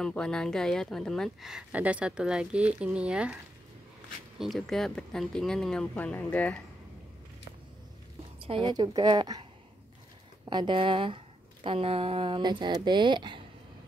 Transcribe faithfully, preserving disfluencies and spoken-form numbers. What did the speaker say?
Buah naga ya teman-teman. Ada satu lagi ini ya, ini juga berdampingan dengan buah naga. Saya juga ada tanam cabai.